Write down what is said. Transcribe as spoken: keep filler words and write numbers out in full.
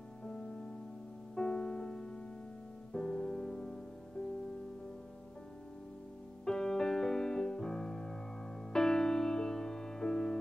(no speech)